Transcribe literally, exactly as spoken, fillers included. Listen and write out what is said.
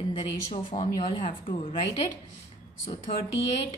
In the ratio form you all have to write it. So thirty-eight.